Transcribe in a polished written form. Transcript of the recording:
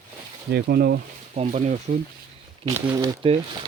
যে কোনো কোম্পানির ওষুধ, কিন্তু ওতে।